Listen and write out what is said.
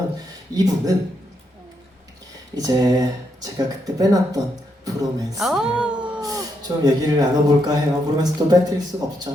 2부는 이제 제가 그때 빼놨던 브로맨스를 좀 얘기를 나눠볼까 해요. 브로맨스 또 빼뜨릴 수가 없죠.